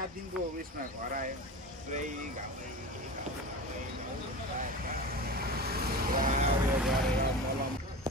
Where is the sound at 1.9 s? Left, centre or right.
Right.